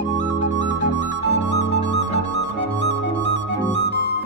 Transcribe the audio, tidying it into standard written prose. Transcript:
(no speech)